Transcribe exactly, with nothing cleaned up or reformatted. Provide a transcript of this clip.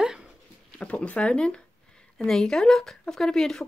I put my phone in, and there you go, look, I've got a beautiful